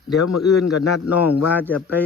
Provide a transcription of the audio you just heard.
เดี๋ยวมื้ออื่นก็นัดน้องว่าจะไป